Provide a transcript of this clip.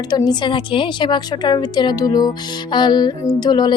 তো নিচে থাকে, সে বাক্সটার ভিতরে ধুলো ধুলো।